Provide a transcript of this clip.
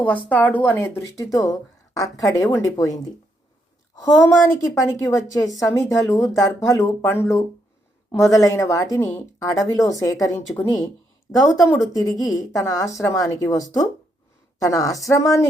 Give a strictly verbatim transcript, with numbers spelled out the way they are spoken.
వస్తాడు అనే దృష్టితో అక్కడే ఉండిపోయింది. హోమానికి పనికి వచ్చే సమిధలు, దర్భలు, పండ్లు మొదలైన వాటిని అడవిలో సేకరించుకుని గౌతముడు తిరిగి తన ఆశ్రమానికి వస్తూ తన ఆశ్రమాన్ని